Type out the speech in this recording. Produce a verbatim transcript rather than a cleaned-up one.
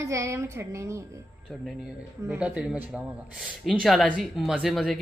जहरे में ਛੱਡਣੇ नहीं है। ਛੱਡਣੇ नहीं है बेटा, तेरी मैं छुड़ाऊंगा इंशाल्लाह जी, मज़े मज़े।